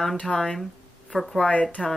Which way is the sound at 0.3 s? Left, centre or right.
Centre.